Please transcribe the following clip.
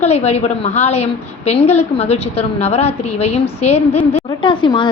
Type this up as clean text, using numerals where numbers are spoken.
வழிபடும் மகாலயம், பெண்களுக்கு மகிழ்ச்சி தரும் நவராத்திரி இவையும் சேர்ந்து புரட்டாசி மாத.